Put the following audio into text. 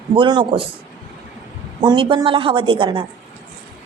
बोलू नकोस. मग मी पण मला हवं ते करणार.